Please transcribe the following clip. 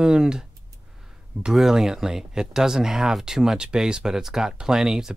Brilliantly. It doesn't have too much bass, but it's got plenty. The